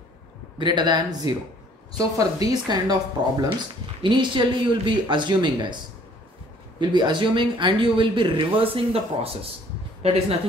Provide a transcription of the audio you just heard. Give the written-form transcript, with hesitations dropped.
greater than 0. So for these kind of problems, initially you will be assuming, guys, you will be assuming and you will be reversing the process. That is nothing.